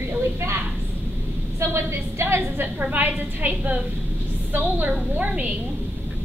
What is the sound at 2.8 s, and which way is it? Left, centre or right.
A woman's voice, right.